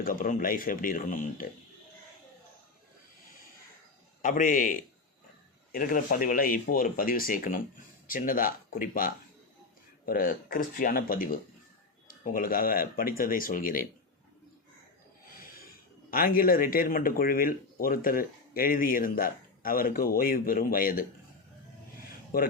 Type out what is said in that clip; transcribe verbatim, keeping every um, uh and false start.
அதுக்கப்புறம் லைஃப் எப்படி இருக்கணும்ன்ட்டு. அப்படி இருக்கிற பதிவில் இப்போ ஒரு பதிவு சேர்க்கணும். சின்னதாக, குறிப்பாக ஒரு கிறிஸ்பியான பதிவு உங்களுக்காக படித்ததை சொல்கிறேன். ஆங்கில ரிட்டையர்மெண்ட் குழுவில் ஒருத்தர் எழுதியிருந்தார். அவருக்கு ஓய்வு பெறும் வயது. ஒரு.